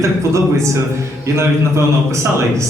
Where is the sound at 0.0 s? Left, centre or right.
Right.